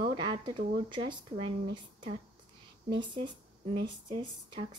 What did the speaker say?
Rolled out the door just when Mrs. Tuck.